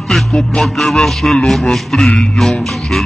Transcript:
Tico pa' que veas los rastrillos.